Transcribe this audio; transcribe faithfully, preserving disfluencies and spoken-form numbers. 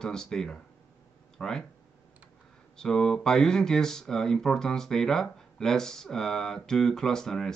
Data, right? So by using this uh, importance data, let's uh, do cluster analysis.